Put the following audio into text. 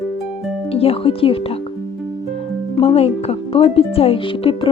Я хотів так. Маленька, пообіцяй, що ти